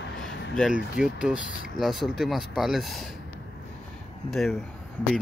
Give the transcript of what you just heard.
Del YouTube, las últimas pales de.